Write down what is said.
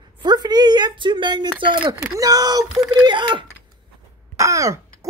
458, you have two magnets on her. No, 458! Ah! Ah!